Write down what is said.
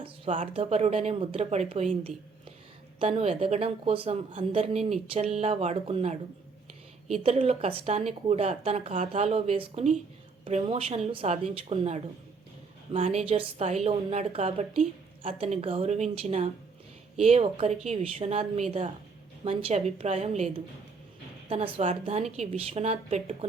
స్వార్థపరుడనే ముద్ర పడిపోయింది. తను ఎదగడం కోసం అందరినీ నిచ్చెనలా వాడుకున్నాడు. ఇతరుల కష్టాన్ని కూడా తన ఖాతాలో వేసుకుని ప్రమోషన్లు సాధించుకున్నాడు. మేనేజర్ స్థాయిలో ఉన్నాడు కాబట్టి అతన్ని గౌరవించినా ఏ ఒక్కరికీ విశ్వనాథ్ మీద మంచి అభిప్రాయం లేదు. తన స్వార్థానికి విశ్వనాథ్ పెట్టుకున్న.